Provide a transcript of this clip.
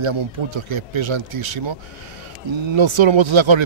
Abbiamo un punto che è pesantissimo. Non sono molto d'accordo.